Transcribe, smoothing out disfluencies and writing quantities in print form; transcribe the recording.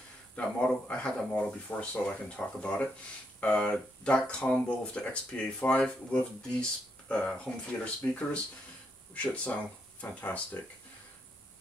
That model, I had that model before, so I can talk about it. That combo of the XPA5 with these home theater speakers should sound fantastic.